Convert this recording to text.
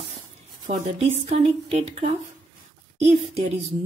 For the disconnected graph, if there is